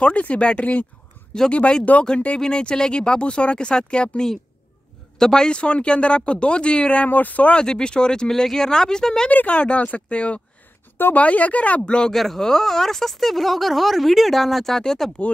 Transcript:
छोटी सी बैटरी जो कि भाई 2 घंटे भी नहीं चलेगी बाबू सोरा के साथ के अपनी। तो भाई इस फोन के अंदर आपको 2 GB RAM और 16 GB storage मिलेगी और आप इसमें मेमोरी कार्ड डाल सकते हो। तो भाई अगर आप ब्लॉगर हो और सस्ते ब्लॉगर हो और वीडियो डालना चाहते हो तो भूल।